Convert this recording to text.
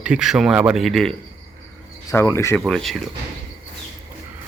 ঠিক সময় আবার হিডে ছাগল এসে পড়েছিল।